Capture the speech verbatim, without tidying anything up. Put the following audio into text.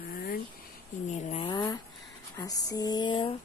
Inilah hasil.